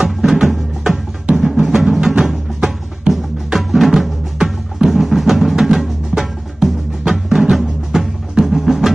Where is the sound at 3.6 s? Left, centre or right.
Centre.